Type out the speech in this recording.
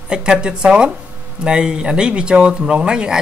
X ខិតជិត0នៃអានេះវាចូលទម្រង់ហ្នឹងយើងអាច។